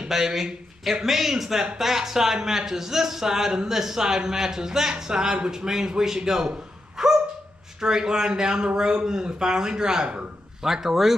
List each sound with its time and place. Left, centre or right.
0.1 s speech: centre